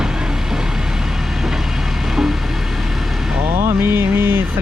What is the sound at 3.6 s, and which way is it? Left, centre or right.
Music, right.